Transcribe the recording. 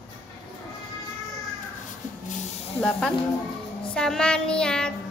8. Samaniyat.